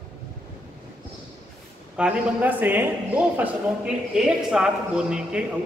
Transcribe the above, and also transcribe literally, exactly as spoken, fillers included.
कालीबंगा से दो फसलों के एक साथ बोने के।